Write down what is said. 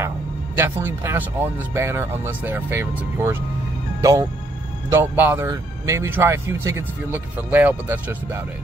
Definitely pass on this banner unless they are favorites of yours. Don't bother. Maybe try a few tickets if you're looking for Layle, but that's just about it.